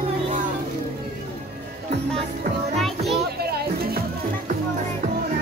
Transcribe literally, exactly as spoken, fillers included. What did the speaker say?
Tumbas por allí.